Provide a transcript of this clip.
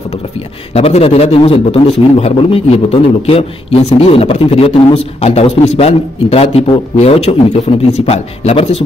Fotografía. En la parte lateral tenemos el botón de subir y bajar volumen y el botón de bloqueo y encendido. En la parte inferior tenemos altavoz principal, entrada tipo V8 y micrófono principal. En la parte